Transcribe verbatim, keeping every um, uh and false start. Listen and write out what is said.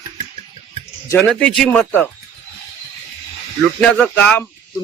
जनतेची मतं लुटण्याचं काम.